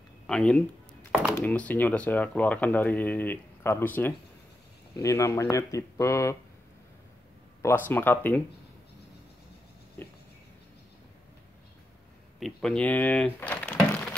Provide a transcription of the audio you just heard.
angin. Ini mesinnya udah saya keluarkan dari kardusnya. Ini namanya tipe plasma cutting. Tipenya.